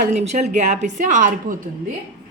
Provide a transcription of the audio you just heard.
10 నిమిషాలు గ్యాప్ ఇస్తే ఆరిపోతుంది.